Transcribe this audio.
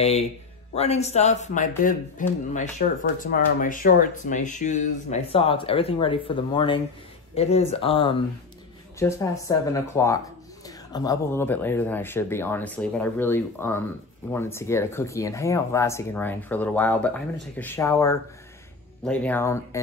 Running stuff, my bib, pin, my shirt for tomorrow, my shorts, my shoes, my socks, everything ready for the morning. It is just past 7 o'clock. I'm up a little bit later than I should be, honestly, but I really wanted to get a cookie and hang out with Lassik and Ryan for a little while, but I'm gonna take a shower, lay down,